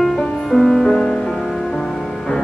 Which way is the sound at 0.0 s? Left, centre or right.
Centre.